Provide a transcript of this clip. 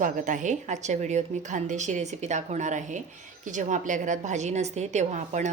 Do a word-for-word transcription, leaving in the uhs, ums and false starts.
स्वागत आहे. आजच्या व्हिडिओत मी खानदेशी रेसिपी दाखवणार आहे की जेव्हा आपल्या घरात भाजी नसते तेव्हा आपण.